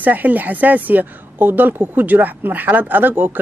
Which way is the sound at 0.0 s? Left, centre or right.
Right.